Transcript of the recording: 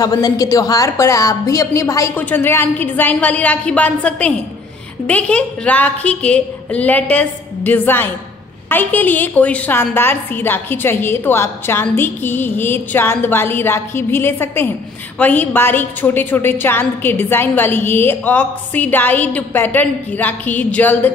रक्षाबंधन के त्योहार पर आप भी अपने भाई को चंद्रयान की डिजाइन वाली राखी बांध सकते हैं। देखिए राखी के लेटेस्ट डिजाइन। भाई के लिए कोई शानदार सी राखी चाहिए तो आप चांदी की ये चांद वाली राखी भी ले सकते हैं। वहीं बारीक छोटे छोटे चांद के डिजाइन वाली ये ऑक्सीडाइड पैटर्न की राखी जल्द।